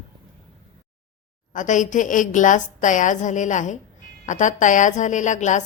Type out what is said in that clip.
आता इथे एक ग्लास तयार झालेला आहे. आता तयार झालेला ग्लास.